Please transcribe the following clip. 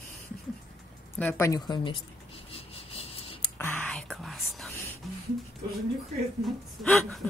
Давай понюхаем вместе. Ай, классно. Тоже нюхает нос.